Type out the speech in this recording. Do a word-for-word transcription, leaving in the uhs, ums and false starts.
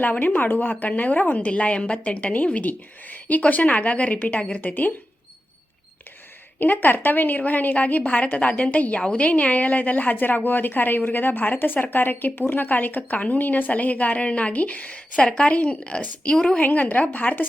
ಬದಲಾವಣೆ ಮಾಡುವ ಹಕ್ಕನ್ನು ಇವರ ಹೊಂದಿಲ್ಲ, ಎಂಬತ್ತೆಂಟನೇ ವಿಧಿ. ಈ ಕ್ವಶನ್ ಆಗಾಗ ರಿಪೀಟ್ ಆಗಿರ್ತೈತಿ. ಇನ್ನು ಕರ್ತವ್ಯ ನಿರ್ವಹಣೆಗಾಗಿ ಭಾರತದಾದ್ಯಂತ ಯಾವುದೇ ನ್ಯಾಯಾಲಯದಲ್ಲಿ ಹಾಜರಾಗುವ ಅಧಿಕಾರ ಇವ್ರಿಗದ. ಭಾರತ ಸರ್ಕಾರಕ್ಕೆ ಪೂರ್ಣಕಾಲಿಕ ಕಾನೂನಿನ ಸಲಹೆಗಾರನಾಗಿ ಸರ್ಕಾರಿ, ಇವರು ಹೆಂಗಂದ್ರ ಭಾರತ.